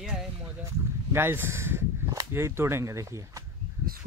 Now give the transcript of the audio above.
Guys यही तोड़ेंगे, देखिए।